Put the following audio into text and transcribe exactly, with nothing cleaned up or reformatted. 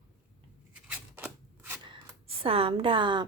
สามดาบ